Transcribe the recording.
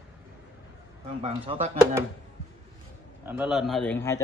Khoan bằng 6 tấc nha anh em. Em đã lên hai điện.